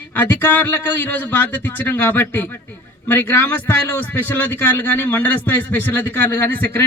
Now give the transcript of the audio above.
అధికారులకు ఈరోజు బాధ్యత ఇచ్చడం కాబట్టి మరి గ్రామ స్థాయిలో స్పెషల్ అధికారులు కానీ, మండల స్థాయి స్పెషల్ అధికారులు కానీ, సెక్రటరీ.